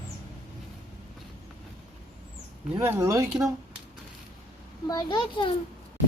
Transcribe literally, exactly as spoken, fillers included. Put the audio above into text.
ഇനി വെള്ളം ഒഴിക്കണം. വെള്ളം.